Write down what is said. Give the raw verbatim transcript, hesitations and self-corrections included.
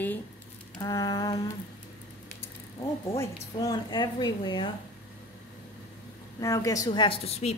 Um, oh boy, it's falling everywhere. Now guess who has to sweep?